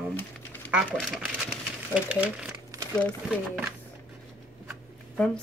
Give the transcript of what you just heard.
Aquatone. Okay, so it says from